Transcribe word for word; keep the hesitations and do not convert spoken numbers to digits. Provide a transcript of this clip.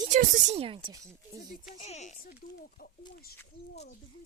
Тітя сусіянців. Це дитячий садок, а ось школа, дивись.